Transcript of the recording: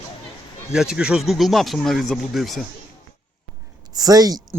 Я тільки що з Google Maps навіть заблудився. Цей